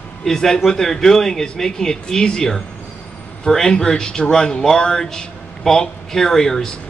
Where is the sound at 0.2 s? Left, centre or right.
Centre.